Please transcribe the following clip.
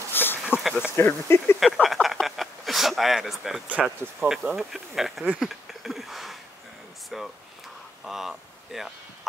That scared me. I understand. A cat just popped out. So, yeah.